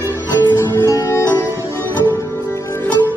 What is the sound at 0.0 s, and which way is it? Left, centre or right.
Music, left.